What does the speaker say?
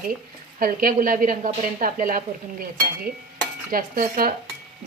हलक्या गुलाबी रंगापर्यंत आपल्याला हा परतून घ्यायचा आहे. जास्त असा.